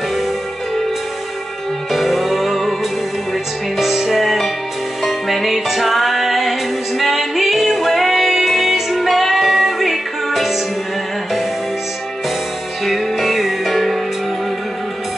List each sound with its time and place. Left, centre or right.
1.9 s music: centre
3.7 s music: centre
12.8 s music: centre